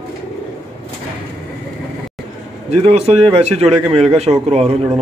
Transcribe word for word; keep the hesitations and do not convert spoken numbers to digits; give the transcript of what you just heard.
जी दोस्तों, ये वैसी जोड़े के मेल का शौक करवा रहा हूँ, जोड़ा।